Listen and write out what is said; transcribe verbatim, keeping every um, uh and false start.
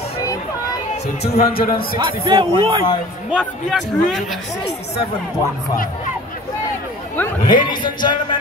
So two hundred sixty-four point five, two hundred sixty-seven point five. Ladies and gentlemen.